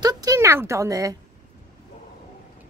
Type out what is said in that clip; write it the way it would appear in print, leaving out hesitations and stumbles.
Doet die nou dan, hè?